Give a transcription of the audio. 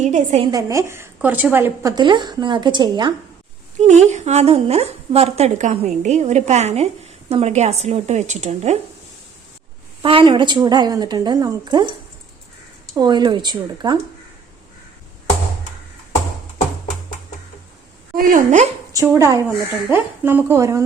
ഈ ഡിസൈൻ തന്നെ കുറച്ച് വലുപ്പത്തിൽ നിങ്ങൾക്ക് ചെയ്യാം. ഇനി അതൊന്ന് വറുത്തെടുക്കാൻ വേണ്ടി ഒരു പാന് നമ്മൾ ഗ്യാസിലോട്ട് വെച്ചിട്ടുണ്ട്. പാൻ ഇവിടെ ചൂടായി വന്നിട്ടുണ്ട്. നമുക്ക് ഓയിൽ ഒഴിച്ചു കൊടുക്കാം. ഓയിലൊന്ന് ചൂടായി വന്നിട്ടുണ്ട്. നമുക്ക് ഓരോന്ന്.